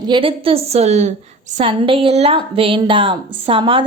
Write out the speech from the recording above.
எடுத்து சொல். சண்டையெல்லாம் வேண்டாம்.